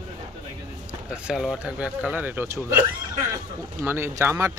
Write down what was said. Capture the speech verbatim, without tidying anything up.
সালোয়ার থাকবে এক কালার, এটা হচ্ছে ওড়না। মানে জামার।